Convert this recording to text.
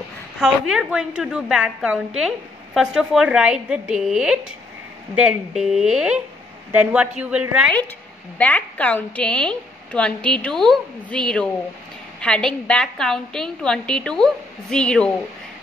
How we are going to do back counting? First of all, write the date, then day, then what you will write? Back counting 22 0. Heading back counting 22 0.